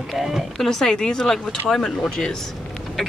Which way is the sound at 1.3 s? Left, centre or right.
Centre.